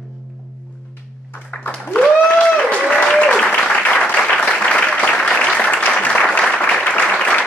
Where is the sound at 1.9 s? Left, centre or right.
Left.